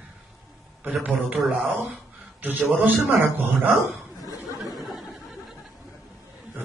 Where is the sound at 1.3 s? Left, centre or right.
Centre.